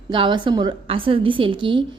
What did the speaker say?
गावासमोर असंच दिसेल की.